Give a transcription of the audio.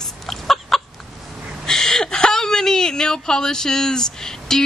How many nail polishes do